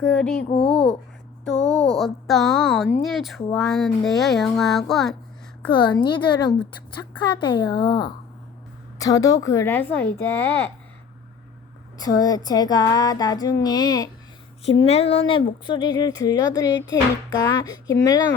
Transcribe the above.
그리고 또 어떤 언니를 좋아하는데요, 영어학원. 그 언니들은 무척 착하대요. 저도 그래서 이제 제가 나중에 김멜론의 목소리를 들려드릴 테니까 김멜론.